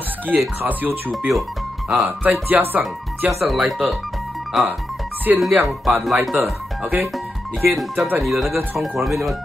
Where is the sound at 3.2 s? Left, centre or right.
Centre.